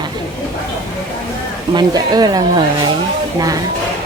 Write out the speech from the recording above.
มันจะเอื้อระเหยนะ